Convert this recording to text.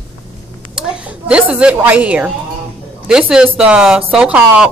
This is it right here. This is the so-called